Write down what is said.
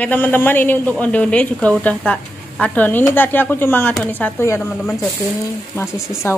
Oke teman-teman, ini untuk onde-onde juga udah tak adon. Ini tadi aku cuma ngadoni satu ya teman-teman, jadi ini masih sisa